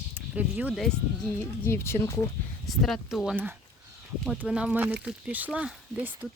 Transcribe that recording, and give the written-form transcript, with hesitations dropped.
Приб'ю десь дівчинку стратона. От вона в мене тут пішла, десь тут.